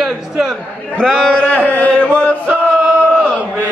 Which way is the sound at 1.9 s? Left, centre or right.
Left.